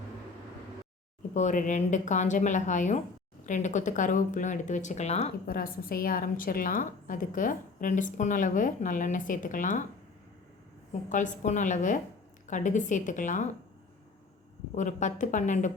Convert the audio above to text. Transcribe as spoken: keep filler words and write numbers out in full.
இப்போ ஒரு ரெண்டு காஞ்ச மிளகாயும் ரெண்டு கொத்து கருவேப்பிலும் எடுத்து வச்சுக்கலாம். இப்போ ரசம் செய்ய ஆரம்பிச்சிடலாம். அதுக்கு ரெண்டு ஸ்பூன் அளவு நல்லெண்ணெய் சேர்த்துக்கலாம். முக்கால் ஸ்பூன் அளவு கடுகு சேர்த்துக்கலாம். ஒரு பத்து பன்னெண்டு.